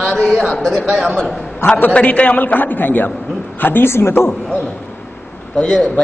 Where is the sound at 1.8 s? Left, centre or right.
Left.